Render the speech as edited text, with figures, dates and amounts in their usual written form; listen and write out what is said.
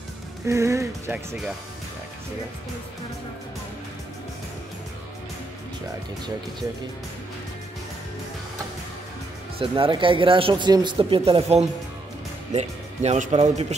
Чакай сега. Чакай сега. Чакай, чакай, чакай. С една ръка играя, защото си имам стъпия телефон. Не, нямаш право да пипаш.